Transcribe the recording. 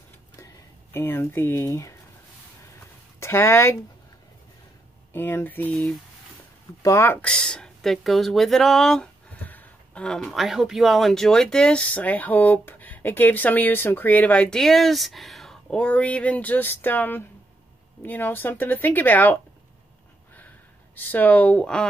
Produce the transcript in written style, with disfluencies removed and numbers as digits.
And the tag and the box that goes with it all. I hope you all enjoyed this. I hope it gave some of you some creative ideas, or even just, you know, something to think about. So,